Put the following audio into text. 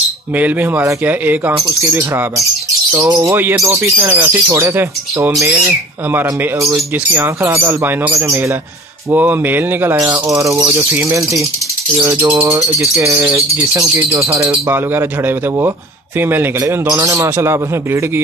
Mail भी हमारा क्या है, एक आंख उसकी भी ख़राब है। तो वो ये दो पीस मैंने वैसे ही छोड़े थे। तो मेल हमारा जिसकी आंख ख़राब है, अल्बाइनो का जो मेल है वो मेल निकल आया, और वो जो फीमेल थी जो जिसके जिस्म की जो सारे बाल वगैरह झड़े हुए थे वो फीमेल निकले। उन दोनों ने माशाल्लाह आपस में ब्रीड की।